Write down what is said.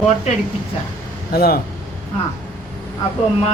വോട്ടടിപ്പിച്ച. അതാ. ആ, അപ്പോൾ.